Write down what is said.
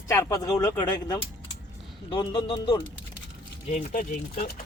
चार पाच गवलं कडं एकदम दोन दोन दोन दोन झेंगट झेंगट.